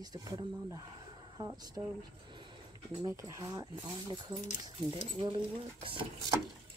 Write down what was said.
Used to put them on the hot stove and make it hot and iron the clothes, and that really works.